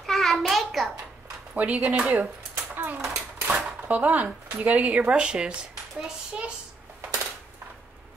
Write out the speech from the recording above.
I have makeup. What are you gonna do? Hold on. You gotta get your brushes. Brushes?